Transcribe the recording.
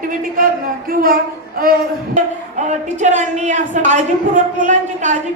Activity करणं किंवा टीचरांनी असं काळजीपूर्वक मुलांची काळजी.